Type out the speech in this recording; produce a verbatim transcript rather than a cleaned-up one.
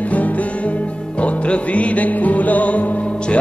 Cântând, otrăvit de culori ce.